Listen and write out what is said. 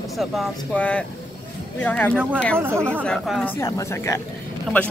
What's up, Bomb Squad? We don't have You know what? Hold on, hold on, hold on. Let me see how much I got. How much?